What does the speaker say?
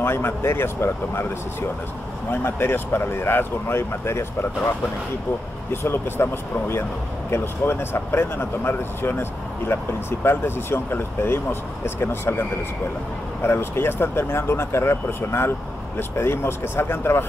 No hay materias para tomar decisiones, no hay materias para liderazgo, no hay materias para trabajo en equipo, y eso es lo que estamos promoviendo, que los jóvenes aprendan a tomar decisiones, y la principal decisión que les pedimos es que no salgan de la escuela. Para los que ya están terminando una carrera profesional, les pedimos que salgan a trabajar.